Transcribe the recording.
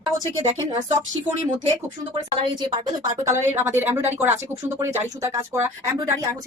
হচ্ছে কি দেখেন, সফট শিফনের মধ্যে খুব সুন্দর করে কালারের যে পার্পল, ওই পার্পল কালারের আমাদের এমব্রয়ডারি করা আছে, খুব সুন্দর করে জারি সুতার কাজ করা এমব্রয়ডারি। আর হচ্ছে।